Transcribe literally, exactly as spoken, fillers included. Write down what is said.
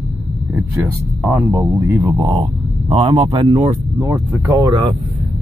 It's just unbelievable. Now I'm up in North North Dakota.